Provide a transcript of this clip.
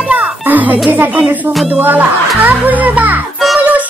掉。哎，这下看着舒服多了。啊，不是吧？怎么又是？